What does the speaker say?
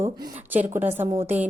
చెరుకు రసము, తేనె.